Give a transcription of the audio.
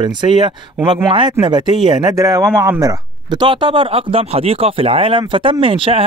فرنسية ومجموعات نباتية نادرة ومعمرة. بتعتبر أقدم حديقة في العالم، فتم إنشائها.